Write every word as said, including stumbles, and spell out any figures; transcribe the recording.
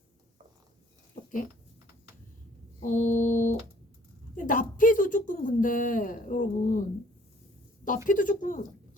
이렇게. 어, 나피도 조금, 근데 여러분, 나피도 조금.